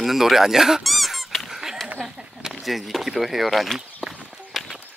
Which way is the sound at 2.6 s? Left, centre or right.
Centre.